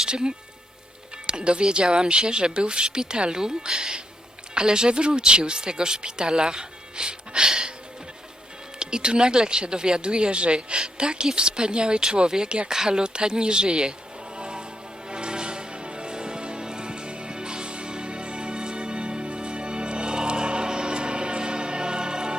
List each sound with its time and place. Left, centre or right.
0.0 s speech: right
8.8 s speech: right
14.3 s music: right